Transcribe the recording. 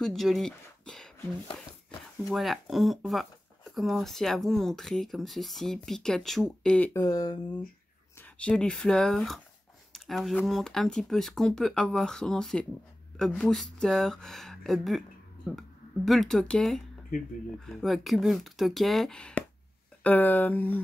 Toute jolie. Voilà, on va commencer à vous montrer comme ceci Pikachu et Gelifleur. Alors je vous montre un petit peu ce qu'on peut avoir dans ces boosters Bultoquet. Ouais, Cubultoquet.